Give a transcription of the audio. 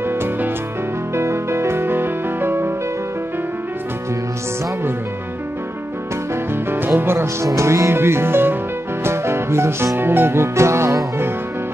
Ti zaborav, obaraš alibi, biraš ulogu kao.